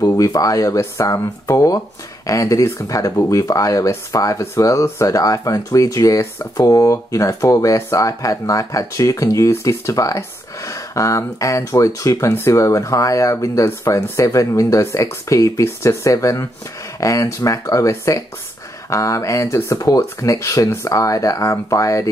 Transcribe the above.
With iOS 4, and it is compatible with iOS 5 as well. So the iPhone 3GS, 4, 4S, iPad and iPad 2 can use this device. Android 2.0 and higher, Windows Phone 7, Windows XP, Vista 7, and Mac OS X. And it supports connections either via